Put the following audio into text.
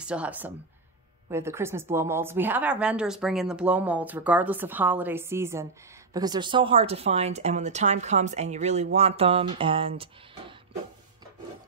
Still have some. We have the Christmas blow molds. We have our vendors bring in the blow molds regardless of holiday season because they're so hard to find. And when the time comes and you really want them, and